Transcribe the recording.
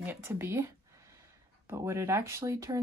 It to be, but what it actually turns